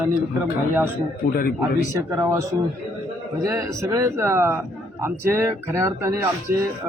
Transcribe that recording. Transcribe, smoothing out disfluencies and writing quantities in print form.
आणि विक्रम भैया असू, अभिषेकराव असू, म्हणजे सगळेच आमचे खऱ्या अर्थाने आमचे.